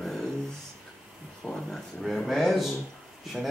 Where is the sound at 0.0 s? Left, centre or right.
Centre.